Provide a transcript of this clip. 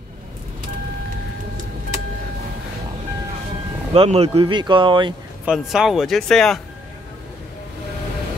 Vâng, mời quý vị coi phần sau của chiếc xe.